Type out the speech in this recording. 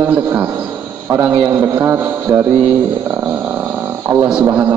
Dekat, orang yang dekat dari Allah Subhanahu.